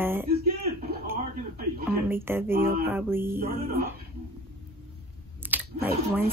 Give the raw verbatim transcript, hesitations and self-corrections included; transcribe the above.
I'm gonna make that video probably like Wednesday.